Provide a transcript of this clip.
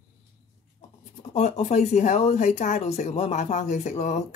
我費事喺街度食，唔可以買翻屋企食咯。